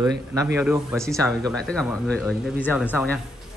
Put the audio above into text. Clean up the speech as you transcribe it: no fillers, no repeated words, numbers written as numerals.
Nam Huy Audio và xin chào và hẹn gặp lại tất cả mọi người ở những cái video lần sau nha.